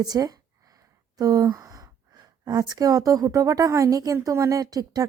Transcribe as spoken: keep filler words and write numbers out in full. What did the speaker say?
তো আজকে অত হুটোপাটা হয়নি, কিন্তু মানে ঠিকঠাক।